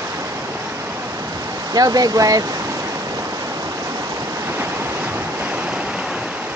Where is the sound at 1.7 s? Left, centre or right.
Right.